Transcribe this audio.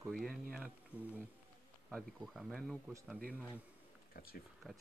Οικογένεια του αδικοχαμένου Κωνσταντίνου Κατσίφα.